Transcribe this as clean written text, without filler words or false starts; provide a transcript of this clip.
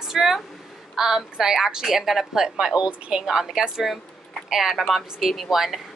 Room, because I actually am gonna put my old king on the guest room, and my mom just gave me one.